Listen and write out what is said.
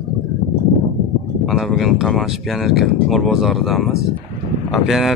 Mana bugun Qamashi Pionerka mol bozoridamiz. Pioner.